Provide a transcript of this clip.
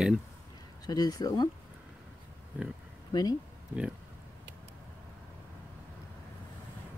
Again. Shall I do this little one? Yeah. Ready? Yeah.